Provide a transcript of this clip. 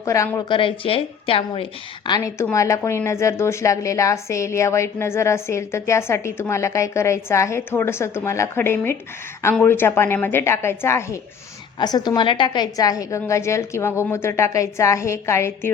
लवकर आंघोळ करायची आहे त्यामुळे. आणि तुम्हाला कोणी नजर दोष लागलेला असेल या वाईट नजर असेल तर त्यासाठी तुम्हाला काय करायचं आहे, थोडंसं तुम्हाला खडे मीठ आंघोळीच्या पाण्यामध्ये टाकायचं आहे. असं तुम्हाला टाकायचं आहे. गंगाजल किंवा गोमूत्र टाकायचं आहे, काळे तीळ.